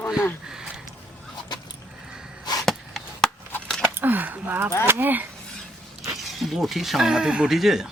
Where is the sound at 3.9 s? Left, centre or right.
Right.